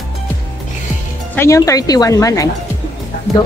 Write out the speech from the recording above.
Saan yung 31 man ay?